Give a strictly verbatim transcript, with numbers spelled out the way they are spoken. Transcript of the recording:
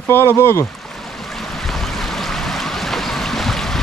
Hvala Bogu.